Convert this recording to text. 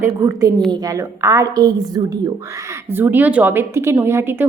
ঘুরতে নিয়ে গেল। আর এই জুডিও জবের থেকে নৈহাটিতে।